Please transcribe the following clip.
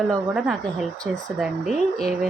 కూడా నాకు హెల్ప్ చేస్తుందండి. ఏవైనా.